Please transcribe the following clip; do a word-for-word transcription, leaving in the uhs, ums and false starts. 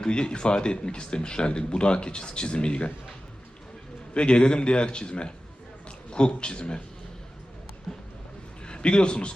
İfade etmek istemişlerdir bu dağ keçisi çizimiyle. Ve gelelim diğer çizime. Kurt çizimi. Biliyorsunuz.